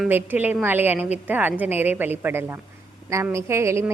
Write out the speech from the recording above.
வெற்றிலை மாலை அணிவித்து ஆஞ்சநேயரை வழிபடலாம். நாம் மிக எளிமை.